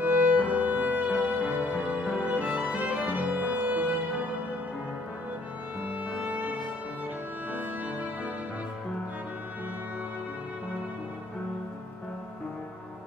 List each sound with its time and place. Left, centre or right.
0.0 s music: right
5.8 s music: right